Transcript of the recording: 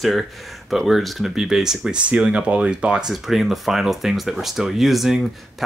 But we're just going to be basically sealing up all these boxes, putting in the final things that we're still using,